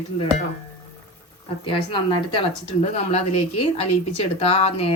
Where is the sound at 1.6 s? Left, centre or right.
Centre.